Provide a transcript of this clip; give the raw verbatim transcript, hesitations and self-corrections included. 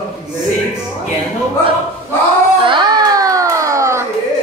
Six yellow. Oh!